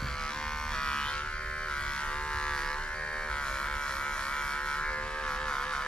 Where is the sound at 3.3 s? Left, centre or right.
Left.